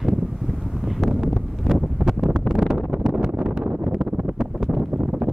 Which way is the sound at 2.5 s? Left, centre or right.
Right.